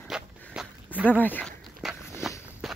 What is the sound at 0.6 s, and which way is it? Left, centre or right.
Walk, centre.